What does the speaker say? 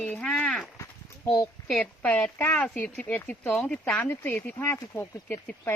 5 6 7 8 9 10 11 12 13 14 15 16 17 18